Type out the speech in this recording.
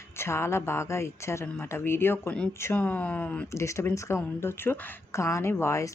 చాలా బాగా ఇచ్చారనమాట. వీడియో కొంచెం డిస్టర్బెన్స్గా ఉండొచ్చు, కానీ వాయిస్.